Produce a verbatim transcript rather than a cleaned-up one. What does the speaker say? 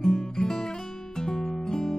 (no speech)